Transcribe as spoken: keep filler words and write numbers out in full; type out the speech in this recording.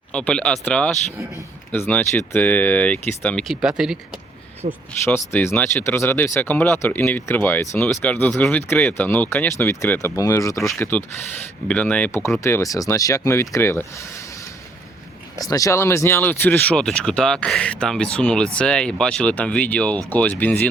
Opel Astra H, значить, е, якийсь там, який п'ятий рік? Шостий. Шостий. Значить, розрядився акумулятор і не відкривається. Ну, ви скажете, це ж відкрита. Ну, звісно, відкрита, бо ми вже трошки тут біля неї покрутилися. Значить, як ми відкрили? Спочатку ми зняли цю решоточку, так? Там відсунули цей, бачили там відео, в когось бензин.